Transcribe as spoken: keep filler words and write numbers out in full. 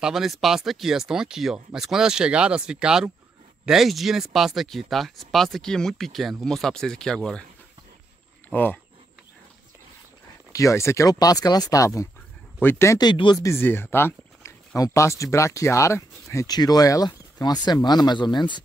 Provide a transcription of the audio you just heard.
Tava nesse pasto aqui, elas estão aqui, ó. Mas quando elas chegaram, elas ficaram dez dias nesse pasto aqui, tá? Esse pasto aqui é muito pequeno. Vou mostrar pra vocês aqui agora. Ó. Aqui, ó. Esse aqui era o pasto que elas estavam. oitenta e duas bezerras, tá? É um pasto de braquiária. A gente tirou ela, tem uma semana mais ou menos.